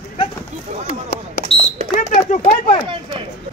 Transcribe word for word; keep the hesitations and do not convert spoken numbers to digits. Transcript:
Three plus two, five point.